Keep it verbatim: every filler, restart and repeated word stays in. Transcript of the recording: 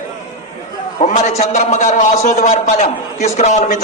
ఉమ్మరి చంద్రమ్మ గారు ఆసోదివారిపాలెం తీసుకురావాలి మీ.